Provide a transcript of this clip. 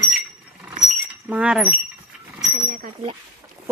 മാറണം. കാട്ടില്ല.